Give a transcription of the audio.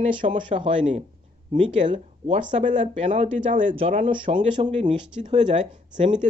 সমস্যা হয়নি। Mikel ওয়ারসাবেলের penalty জালে জড়ানোর সঙ্গে সঙ্গেই নিশ্চিত হয়ে যায় সেমিতে।